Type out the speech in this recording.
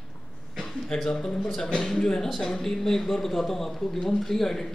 Example number 17 जो है ना, 17 में एक बार बताता हूँ आपको। Given three.